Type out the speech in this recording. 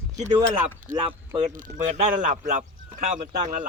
คิดดูว่าหลับ หลับ เปิดได้แล้วหลับ หลับ ข้าวมันตั้งแล้วหลับ